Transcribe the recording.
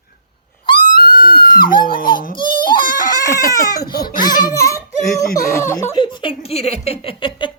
귀여워. 애기, 애기. 새끼래.